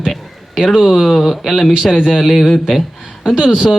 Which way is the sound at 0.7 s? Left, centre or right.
Centre.